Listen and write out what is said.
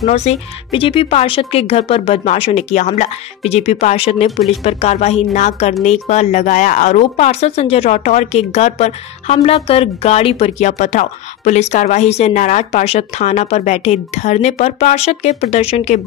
लखनऊ से बीजेपी पार्षद के घर पर बदमाशों ने किया हमला। बीजेपी पार्षद ने पुलिस पर कार्रवाई न करने का लगाया आरोप। पार्षद संजय राठौर के घर पर हमला कर गाड़ी पर किया पथराव। पुलिस कार्रवाई से नाराज पार्षद थाना पर बैठे धरने पर। पार्षद के प्रदर्शन के